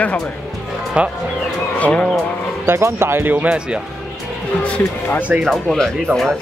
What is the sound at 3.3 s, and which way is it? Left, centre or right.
Speech, centre.